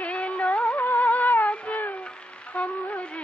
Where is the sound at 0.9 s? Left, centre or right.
Centre.